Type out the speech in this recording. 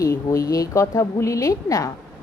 কেহই এই কথা ভুলিলেন না।